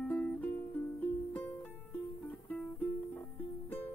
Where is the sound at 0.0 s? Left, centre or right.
Centre.